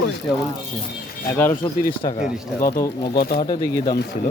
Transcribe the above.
1130 টাকা। গত হাটে দেখি দাম ছিল।